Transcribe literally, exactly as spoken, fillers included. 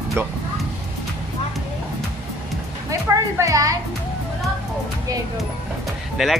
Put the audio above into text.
Do. May pearl ba yan? Wala po. Okay, go. Dala.